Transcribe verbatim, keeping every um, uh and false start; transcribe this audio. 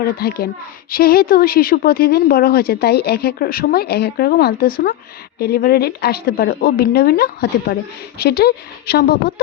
করে থাকেন। সেহেতু শিশু প্রতিদিন বড় হচ্ছে, তাই এক এক সময় এক এক রকম আলট্রাসোনো ডেলিভারি ডেট আসতে পারে ও ভিন্ন ভিন্ন হতে পারে, সেটা সম্ভবত।